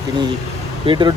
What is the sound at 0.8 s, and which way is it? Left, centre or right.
Speech, centre.